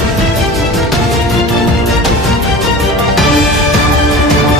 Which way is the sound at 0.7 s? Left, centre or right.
Centre.